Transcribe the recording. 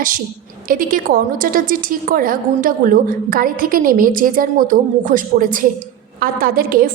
আসি। এদিকে কর্ণ চ্যাটার্জি ঠিক করা গুন্ডাগুলো গাড়ি থেকে নেমে যে যার মতো মুখোশ পড়েছে আর তাদেরকে।